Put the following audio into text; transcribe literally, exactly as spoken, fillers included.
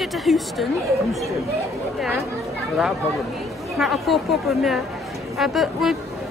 Get to Houston. Houston. Yeah. Without a problem. Not a poor problem, yeah. Uh, but we're.